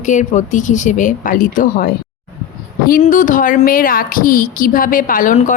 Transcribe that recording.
প্রতীক হিসেবে পালিত হয়। হিন্দু ধর্মে রাখি কীভাবে পালন।